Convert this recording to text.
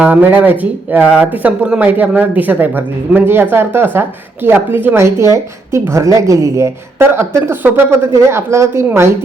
मेळाव्याची ती संपूर्ण माहिती आपल्याला दिसत आहे भरलेली. म्हणजे याचा अर्थ असा की आपली जी माहिती आहे ती भरल्या गेलेली आहे. तर अत्यंत सोप्या पद्धतीने आपल्याला ती माहिती.